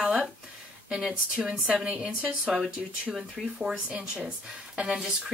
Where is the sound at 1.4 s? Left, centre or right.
Centre.